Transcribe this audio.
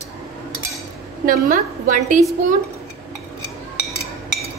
नमक 1 टीस्पून।